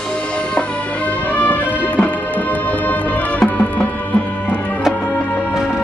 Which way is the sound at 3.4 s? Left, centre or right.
Left.